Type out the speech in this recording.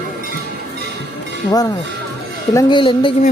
பாருங்க, இலங்கையில் என்றைக்குமே.